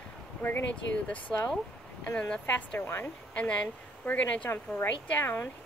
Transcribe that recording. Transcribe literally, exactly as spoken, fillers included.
We're gonna do the slow and then the faster one, and then we're gonna jump right down.